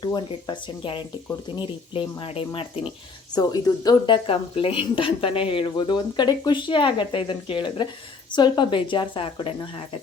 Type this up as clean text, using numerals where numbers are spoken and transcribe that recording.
200% guarantee ಕೊಡ್ತೀನಿ, reply ಮಾಡೇ ಮಾಡ್ತೀನಿ. ಸೊ ಇದು ದೊಡ್ಡ ಕಂಪ್ಲೇಂಟ್ ಅಂತಲೇ ಹೇಳ್ಬೋದು. ಒಂದು ಕಡೆ ಖುಷಿ ಆಗುತ್ತೆ ಇದನ್ನು ಕೇಳಿದ್ರೆ, ಸ್ವಲ್ಪ ಬೇಜಾರು ಸಹ ಕೂಡ ಆಗುತ್ತೆ.